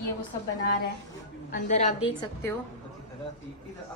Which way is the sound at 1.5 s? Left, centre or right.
Left.